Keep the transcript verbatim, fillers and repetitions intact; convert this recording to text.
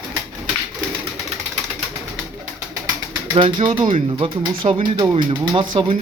Bence o da oyunlu. Bakın bu sabuni de oyunlu. Bu mat sabuni.